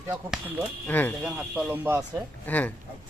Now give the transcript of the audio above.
এটা খুব সুন্দর। দেখেন হাত পা লম্বা আছে। হ্যাঁ।